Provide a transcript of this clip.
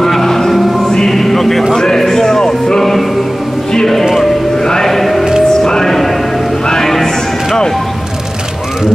8, 7, 6, 5, 4, 3, 2, 1. Now.